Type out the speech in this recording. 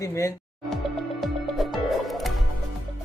Main.